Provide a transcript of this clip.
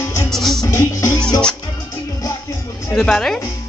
Is it better?